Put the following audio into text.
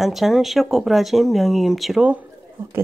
반찬은 시어 꼬부라진 명이김치로.